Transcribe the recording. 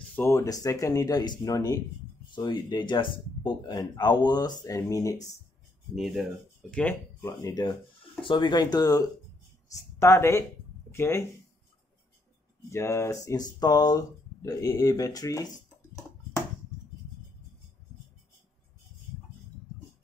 So the second needle is no need, so they just put an hours and minutes needle, okay, clock needle. So we're going to start it. Okay, just install the AA batteries.